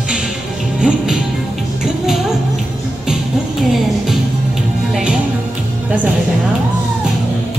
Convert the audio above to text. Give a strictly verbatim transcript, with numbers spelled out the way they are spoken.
Hey, come on, oh yeah，嚟啊！多謝你哋啊！